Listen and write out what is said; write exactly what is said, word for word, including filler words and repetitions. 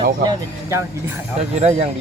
เอาครับ เจ้าสีเดียว เจ้าจะได้อย่าง